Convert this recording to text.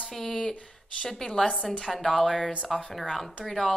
Fee should be less than $10, often around $3.